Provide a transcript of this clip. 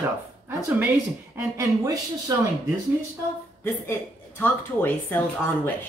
Stuff. That's amazing. And Wish is selling Disney stuff? Tonk Toys sells on Wish.